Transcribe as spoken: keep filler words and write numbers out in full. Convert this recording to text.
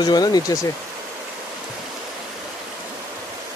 जो है ना नीचे से।